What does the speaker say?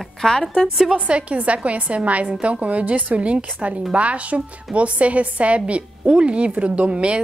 Carta. Se você quiser conhecer mais, então, como eu disse, o link está ali embaixo. Você recebe o livro do mês.